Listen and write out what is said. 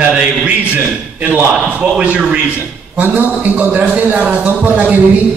Had a reason in life? What was your reason? ¿Cuándo encontraste la razón por la que vivir?